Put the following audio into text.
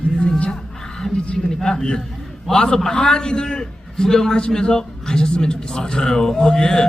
인생샷 많이 찍으니까 예. 와서 많이들 구경하시면서 가셨으면 좋겠습니다. 맞아요. 거기에.